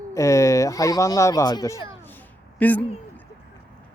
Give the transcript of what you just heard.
Hayvanlar vardır. Biz.